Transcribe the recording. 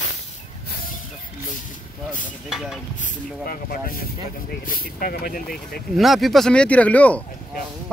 ना पीपा समेत ही रख लो।